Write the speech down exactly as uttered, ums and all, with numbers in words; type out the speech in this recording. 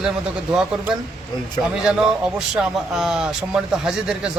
মধ্যে দোয়া করবেন, আমি যেন অবশ্যই আমার সম্মানিত হাজিদেরকে।